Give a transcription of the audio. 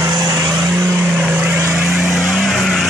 (no speech)